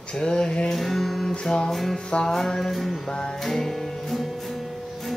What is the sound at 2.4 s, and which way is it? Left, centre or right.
Music, centre.